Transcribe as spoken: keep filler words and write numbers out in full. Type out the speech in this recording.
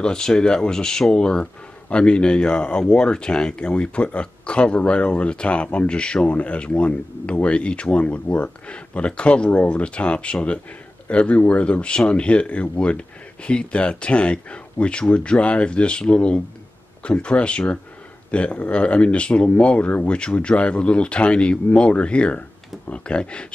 Let's say that was a solar, I mean a, uh, a water tank, and we put a cover right over the top. I'm just showing it as one, the way each one would work, but a cover over the top so that everywhere the sun hit, it would heat that tank, which would drive this little compressor, that uh, I mean this little motor, which would drive a little tiny motor here. Okay.